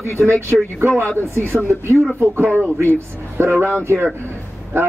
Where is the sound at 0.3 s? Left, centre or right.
Right.